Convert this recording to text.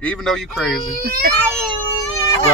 Even though you crazy.